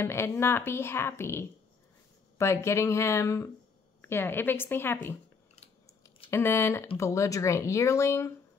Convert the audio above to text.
And not be happy. But getting him, yeah, it makes me happy. And then Belligerent Yearling.